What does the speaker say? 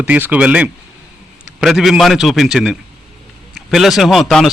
తీసుకువెళ్ళి ప్రతిబింబాన్ని చూపించింది. పిల్లసింహం తాను